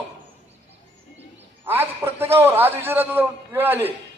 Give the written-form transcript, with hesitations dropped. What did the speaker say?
आज प्रत्येकावर आज विचारायचा वेळ आली.